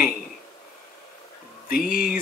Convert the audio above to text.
These